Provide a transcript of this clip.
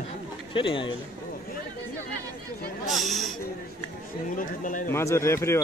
फेरि यहाँ गेलो। माझ रेफरी।